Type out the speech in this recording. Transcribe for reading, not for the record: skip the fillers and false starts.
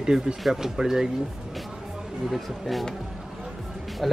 80 rupees की आपको पड़ जाएगी। ये देख सकते हैं आप।